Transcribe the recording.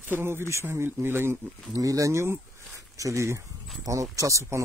Którym mówiliśmy, milenium, czyli czasu.